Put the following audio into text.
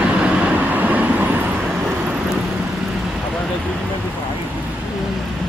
Aber natürlich immer die Frage,